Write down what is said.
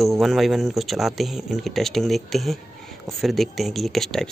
तो one by one इनको चलाते हैं, इनकी टेस्टिंग देखते हैं और फिर देखते हैं कि ये किस टाइप।